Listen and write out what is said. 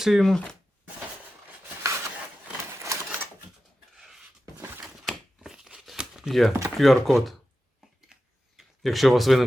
Є QR-код. Якщо у вас виникне.